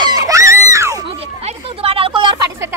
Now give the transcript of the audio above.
Okay, अरे तो दोबारा कोई और पार्टिसिपेट।